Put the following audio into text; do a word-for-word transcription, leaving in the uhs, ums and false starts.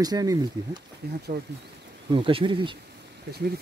मछलियाँ नहीं मिलती है यहाँ ट्राउट नहीं। कश्मीरी फिश। कश्मीरी।